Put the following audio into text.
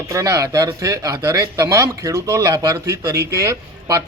પત્રના આધારે તમામ ખેડૂતો લાભાર્થી તરીકે પાત્ર.